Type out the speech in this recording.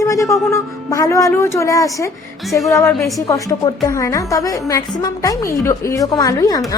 মাঝে কখনো ভালো আলুও চলে আসে, সেগুলো আবার বেশি কষ্ট করতে হয় না। তবে ম্যাক্সিমাম টাইম এইরকম আলুই।